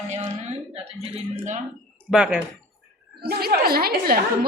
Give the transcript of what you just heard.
Ni ano, Ate Jelinda. Bakit? Hospital, high blood.